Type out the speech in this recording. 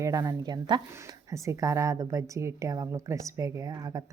ಬೇಡ ನನಗೆ ಅಂತ. ಹಸಿ ಖಾರ ಅದು ಬಜ್ಜಿ ಹಿಟ್ಟು ಯಾವಾಗಲೂ ಕ್ರಿಸ್ಪಿಯಾಗಿ ಆಗತ್ತೆ.